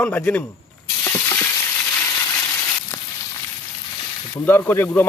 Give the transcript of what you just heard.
এখন ভাজিয়ে নিমু সুন্দর করে গুঁড়ো।